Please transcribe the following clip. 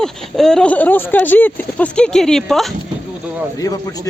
Розкажіть, по скільки ріпа? Ріба почти.